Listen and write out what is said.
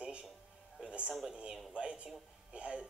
If somebody he invite you, he has.